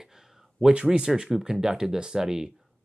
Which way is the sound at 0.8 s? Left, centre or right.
Right.